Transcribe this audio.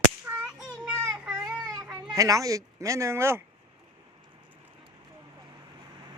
ขออีกหน่อยขอหน่อยขอหน่อย ให้น้องอีกเม็ดหนึ่งเร็ว